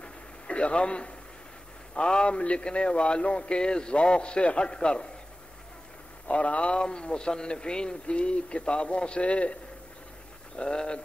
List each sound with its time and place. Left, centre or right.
0.0 s a sound: left
2.0 s speech: left
6.2 s speech: left